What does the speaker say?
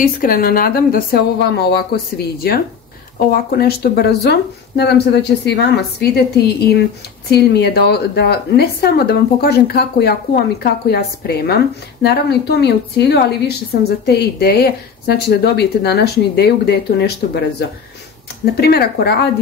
Iskreno nadam da se ovo vama ovako sviđa, ovako nešto brzo. Nadam se da će se i vama svideti i cilj mi je da ne samo da vam pokažem kako ja kuvam i kako ja spremam, naravno i to mi je u cilju, ali više sam za te ideje, znači da dobijete današnju ideju gde je to nešto brzo. Naprimjer, ako.